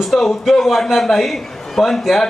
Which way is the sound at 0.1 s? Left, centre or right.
Centre.